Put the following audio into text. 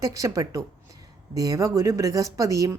പ്രത്യക്ഷപ്പെട്ടു. ദേവഗുരു ബൃഹസ്പതിയും.